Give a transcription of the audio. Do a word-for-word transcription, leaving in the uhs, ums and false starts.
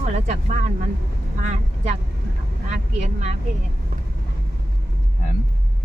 แล้วจากบ้านมันมาจาก นาเกียนมาเพ แหม